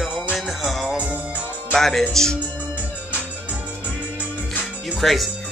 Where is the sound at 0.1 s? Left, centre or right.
Right.